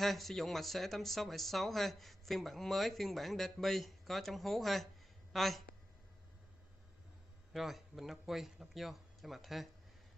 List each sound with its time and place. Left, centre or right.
0.0 s speech: centre
7.5 s speech: centre